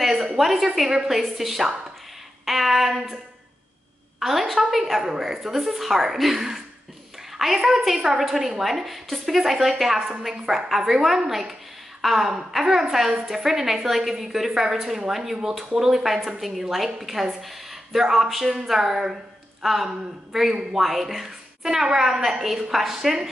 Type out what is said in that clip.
Is, what is your favorite place to shop? And I like shopping everywhere, so this is hard. I guess I would say Forever 21, just because I feel like they have something for everyone. Like, everyone's style is different, and I feel like if you go to Forever 21, you will totally find something you like because their options are very wide. So now we're on the eighth question.